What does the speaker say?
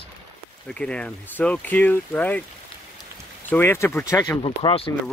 Look at him. He's so cute, right? So we have to protect him from crossing the